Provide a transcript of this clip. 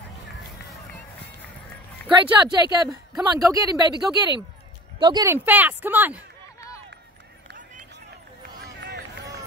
Great job, Jacob. Come on, go get him, baby. Go get him. Go get him fast. Come on.